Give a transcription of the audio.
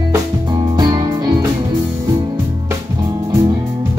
(no speech)